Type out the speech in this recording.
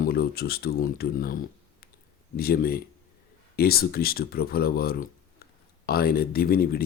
చూస్తూ ఉంటున్నాము. నిజమే, యేసుక్రీస్తు ప్రభుల వారు ఆయన దివిని విడిచి.